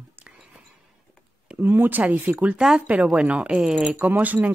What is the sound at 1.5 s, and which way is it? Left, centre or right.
Speech, right.